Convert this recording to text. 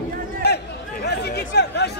Tehlikeli.